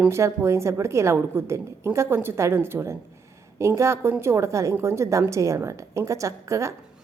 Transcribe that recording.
నిమిషాలు పోయినప్పటికి ఇలా ఉడుకుద్దండి. ఇంకా కొంచెం తడి ఉంది చూడండి, ఇంకా కొంచెం ఉడకాలి, ఇంకొంచెం దమ్ చేయాలన్నమాట. ఇంకా చక్కగా.